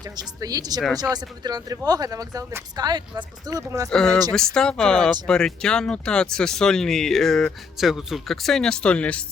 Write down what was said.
Вже стоїть, і ще почалася повітряна тривога, на вокзал не пускають, нас пустили, бо ми нас там речі. Вистава Коротше. перетягнута, це сольний, це Гуцулка Ксеня, сольний.